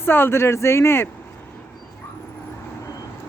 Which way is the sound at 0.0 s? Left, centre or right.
Left.